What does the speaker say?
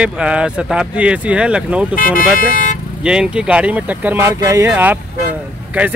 शताब्दी एसी है लखनऊ टू सोनभद्र, ये इनकी गाड़ी में टक्कर मार के आई है। आप कैसे?